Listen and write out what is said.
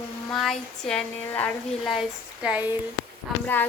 My channel RV lifestyle. আমরা।